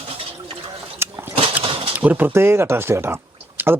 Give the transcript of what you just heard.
ഒരു പ്രത്യേക ടേസ്റ്റ് കേട്ടോ. അത്.